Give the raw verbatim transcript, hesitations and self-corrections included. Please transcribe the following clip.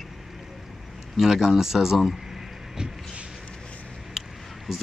Nielegalny sezon.